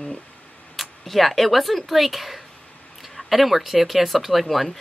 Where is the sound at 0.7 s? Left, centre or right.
Centre.